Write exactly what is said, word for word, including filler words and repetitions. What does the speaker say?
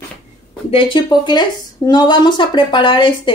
De chipocles. No vamos a preparar este.